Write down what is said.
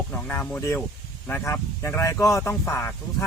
หนองนาโมเดลนะครับ อย่างไรก็ต้องฝากทุกท่าน